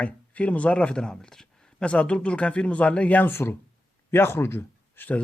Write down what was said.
Fiil muzari raf eden amildir. Mesela durup dururken fiil muzariler yensuru, yahrucu. İşte.